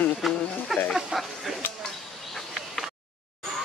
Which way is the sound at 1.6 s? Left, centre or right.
Left.